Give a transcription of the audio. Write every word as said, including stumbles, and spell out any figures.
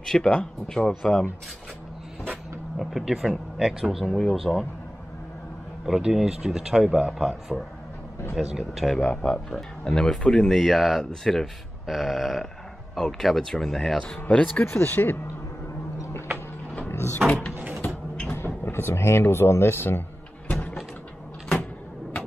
Chipper, which I've um, I put different axles and wheels on, but I do need to do the tow bar part for it. It hasn't got the tow bar part for it. And then we've put in the, uh, the set of uh, old cupboards from in the house, but it's good for the shed. It's good. I'll put some handles on this and